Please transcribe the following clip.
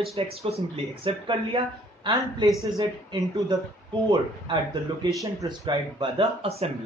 Text को simply accept कर लिया and places it into the core at the location prescribed by the assembler.